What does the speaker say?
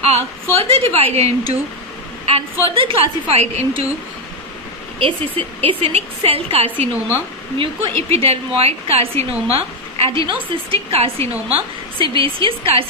Are further divided into and further classified into acinic cell carcinoma, mucoepidermoid carcinoma, adenocystic carcinoma, sebaceous carcinoma.